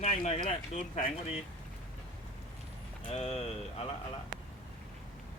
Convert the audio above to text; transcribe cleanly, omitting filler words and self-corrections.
หน้าอีกหน่อยก็ได้โดนแสงพอดี เออเอาละเอาละ